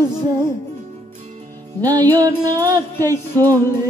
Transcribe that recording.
Una giornata 'e sole.